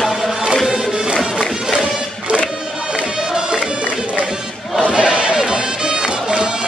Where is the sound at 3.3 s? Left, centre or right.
Right.